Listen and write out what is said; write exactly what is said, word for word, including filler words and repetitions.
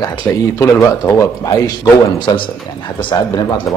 هتلاقيه طول الوقت هو عايش جوه المسلسل، يعني حتى ساعات بنبعت.